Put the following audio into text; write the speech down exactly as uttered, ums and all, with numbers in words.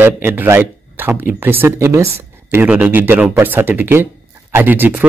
Left and right thumb impression image, बेनि उनाव नोंनि date of birth certificate, identity proof।